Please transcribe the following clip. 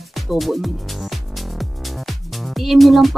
tubo niya guys. PM nyo lang po.